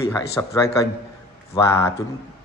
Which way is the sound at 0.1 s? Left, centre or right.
Centre.